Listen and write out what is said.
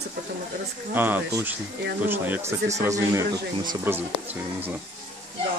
Потом раскладываешь. А, точно, и оно точно. Я, кстати, сразу не сообразив. Це я не знав. Да.